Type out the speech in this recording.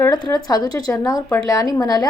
रडत रडत साधूच्या चरणावर पडल्या आणि म्हणाल्या.